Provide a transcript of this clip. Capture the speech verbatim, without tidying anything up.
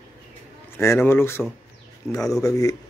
है ना मलूक सो नहा धो कभी।